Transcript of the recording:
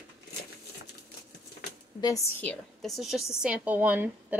This here. This is just a sample one that